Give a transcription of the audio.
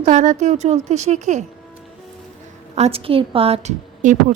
দাঁড়াতেও চলতে শেখে। আজকের পাঠ এ।